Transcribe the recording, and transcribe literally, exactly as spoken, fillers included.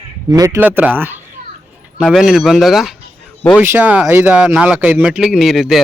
ಮೆಟ್ಲತ್ರ ನಾವೇನು ಇಲ್ಲಿ ಬಂದಾಗ ಬಹುಶಃ ಐದು ನಾಲ್ಕೈದು ಮೆಟ್ಲಿಗೆ ನೀರಿದ್ದೇ.